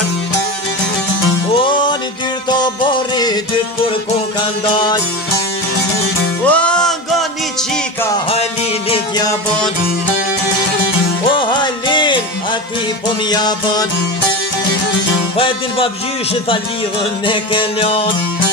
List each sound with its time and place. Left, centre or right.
1.5 s music: centre
4.6 s music: centre
6.4 s music: centre
11.3 s music: centre
13.3 s music: centre
15.3 s music: left
17.3 s music: centre